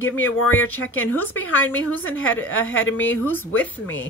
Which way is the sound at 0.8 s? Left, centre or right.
Left.